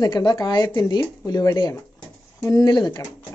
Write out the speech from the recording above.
നിൽക്കേണ്ട കായത്തിന്റെയും ഉലുവയുടെയാണ് മുന്നിൽ നിൽക്കണം.